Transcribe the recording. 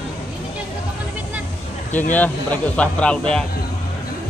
Jơ̆ng yơh, brơi kơ suaih pral biă.